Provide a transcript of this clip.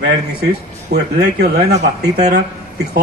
Κυβέρνησης που εμπλέκει ολοένα βαθύτερα τη χώρα.